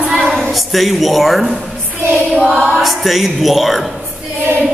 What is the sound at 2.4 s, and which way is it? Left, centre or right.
Choir, right.